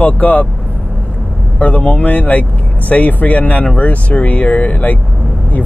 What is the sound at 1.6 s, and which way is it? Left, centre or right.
Speech, left.